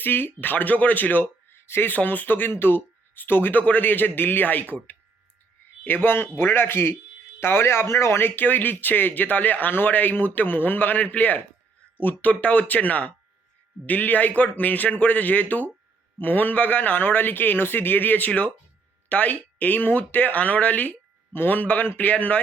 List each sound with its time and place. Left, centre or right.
0.0 s speech: left
1.5 s a sound: left
1.9 s speech: left
3.6 s speech: left
5.8 s speech: left
8.2 s speech: left
18.3 s speech: left